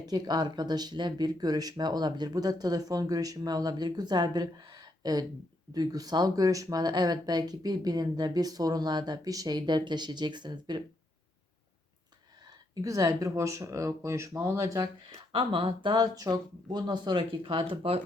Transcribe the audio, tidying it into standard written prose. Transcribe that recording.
Erkek arkadaşıyla bir görüşme olabilir. Bu da telefon görüşme olabilir. Güzel bir duygusal görüşme. Evet, belki birbirinde bir sorunlarda bir şey dertleşeceksiniz. Bir güzel bir hoş konuşma olacak. Ama daha çok bundan sonraki kartı.